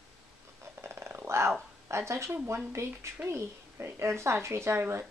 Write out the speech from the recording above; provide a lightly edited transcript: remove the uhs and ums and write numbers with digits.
Wow, that's actually one big tree. Right? Or it's not a tree, sorry, but.